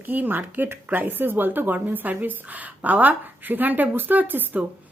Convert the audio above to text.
কি market crisis বলতো, government service পাওয়া, সেখানটায় বুঝতে পারছিস তো?